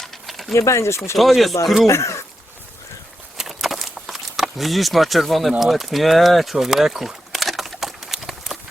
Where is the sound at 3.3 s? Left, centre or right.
Centre.